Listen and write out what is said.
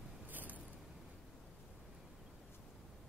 (no speech)